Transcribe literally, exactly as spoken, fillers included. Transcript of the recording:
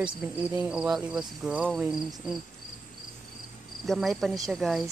Been eating while it was growing. Gamay pa ni siya, guys.